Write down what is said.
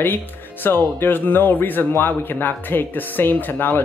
So there's no reason why we cannot take the same technology.